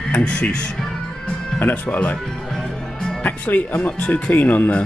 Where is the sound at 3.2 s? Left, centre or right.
Left.